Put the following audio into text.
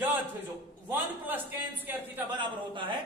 याद थो 1 plus tan square theta बराबर होता है।